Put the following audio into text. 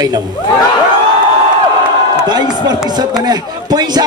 छैनौँ। 22% भने पैसा।